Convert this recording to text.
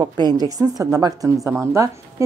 Çok beğeneceksiniz. Tadına baktığınız zaman da ne